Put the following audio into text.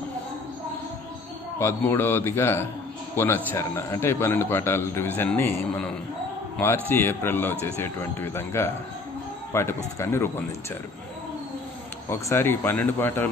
13వదిగా పునశ్చరణ. అంటే 12 పాఠాల రివిజన్ని మనం మార్చి ఏప్రిల్లో చేసేటువంటి విధంగా పాఠ్యపుస్తకాన్ని రూపొందించారు. ఒకసారి 12 పాఠాలు.